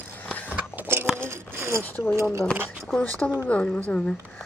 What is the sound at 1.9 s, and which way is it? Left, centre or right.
Speech, left.